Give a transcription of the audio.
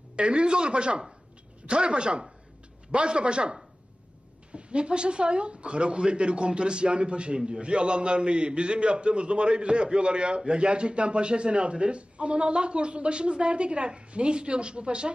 Emriniz olur paşam. Tabii paşam. Başla paşam. Ne paşası ayol? Kara Kuvvetleri Komutanı Siyami Paşa'yım diyor. Yalanlarını iyi. Bizim yaptığımız numarayı bize yapıyorlar ya. Ya gerçekten paşaysa ne halt ederiz? Aman Allah korusun, başımız derde girer. Ne istiyormuş bu paşa?